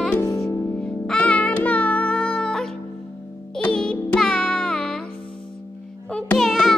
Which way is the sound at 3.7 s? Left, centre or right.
Centre.